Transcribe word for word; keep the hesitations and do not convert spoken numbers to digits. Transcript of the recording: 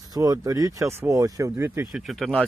Сторіччя свого ще в дві тисячі чотирнадцятому.